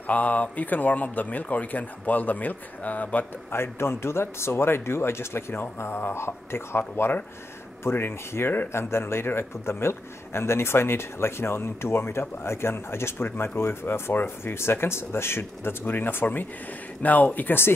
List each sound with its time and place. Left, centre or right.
0.0 s speech: left
3.5 s a man's voice: left
7.8 s a man's voice: left